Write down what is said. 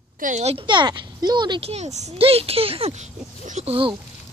Okay, like that. No, they can't see. They can. Oh.